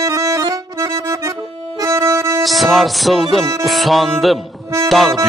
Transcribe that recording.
Sarsıldım, usandım, dağ.